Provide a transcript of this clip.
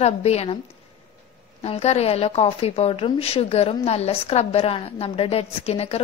Scrub ചെയ്യണം. നമുക്കറിയാലോ, coffee പൗഡറും ഷുഗറും നല്ല സ്ക്രബ്ബറാണ്. നമ്മുടെ ഡെഡ് സ്കിന്നൊക്കെ.